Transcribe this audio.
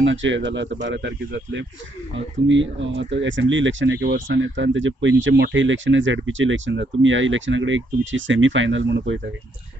हें जाला, आतां 12 तारखेर जातलें. तुमी आतां एसेंब्ली इलेक्शन एका वर्सान येता आनी तेजे पयलींचें मोठें इलेक्शन ZPचें इलेक्शन जाता. तुमी ह्या इलेक्शना कडेन एक तुमची सेमी फायनल म्हणून पळयता?